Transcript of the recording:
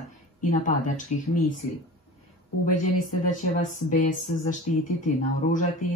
I napadačkih misli. Ubeđeni ste da će vas bes zaštititi, naoružati.